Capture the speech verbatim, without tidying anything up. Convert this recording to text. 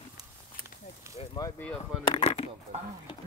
It might be up underneath something.